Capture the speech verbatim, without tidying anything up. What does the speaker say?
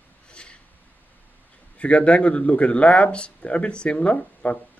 If you then go to look at the labs, they're a bit similar, but